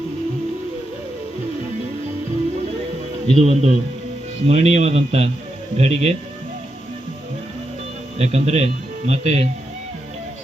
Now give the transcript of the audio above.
ಇದು ಒಂದು ಸ್ಮರಣೀಯವಾದಂಥ ಘಳಿಗೆ. ಯಾಕಂದರೆ ಮತ್ತೆ.